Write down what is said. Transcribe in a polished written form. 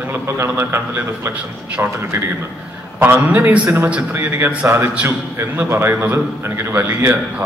നിങ്ങളിപ്പോ കാണുന്ന കണ്ണിലെ റിഫ്ലക്ഷൻ ഷോട്ട് കിട്ടിയിരിക്കുന്നത്. അപ്പൊ അങ്ങനെ ഈ സിനിമ ചിത്രീകരിക്കാൻ സാധിച്ചു എന്ന് പറയുന്നത് എനിക്കൊരു വലിയ